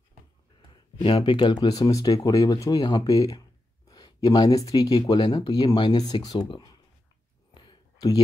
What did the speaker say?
यहाँ पे calculation mistake हो रही है बच्चों, यहाँ पे ये -3 के इक्वल है ना, तो ये -6 होगा, तो ये।